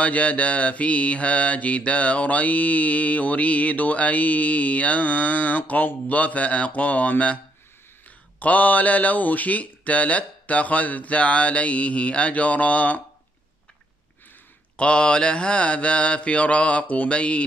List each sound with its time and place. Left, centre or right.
0.0 s mantra: left
8.4 s mantra: left
14.8 s mantra: centre